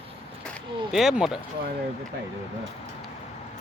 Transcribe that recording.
เต็มหมดอะ ลอยเลยไปไต่เดินนั่นน่ะ